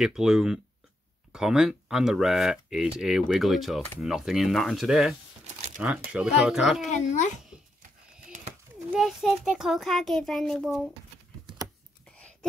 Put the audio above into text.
Skiploom common, and the rare is a Wigglytuff. Nothing in that and today. Right, show the code card. This is the code card I gave anyone.